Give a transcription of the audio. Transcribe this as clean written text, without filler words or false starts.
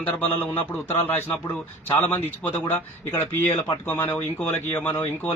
సందర్భాలలో ఉన్నప్పుడు ఉత్తరాలు రాసినప్పుడు చాలా మంది ఇచ్చిపోతే కూడా ఇక్కడ పిఏలు పట్టుకోమనో, ఇంకోళ్ళకి ఇవ్వమనో, ఇంకో.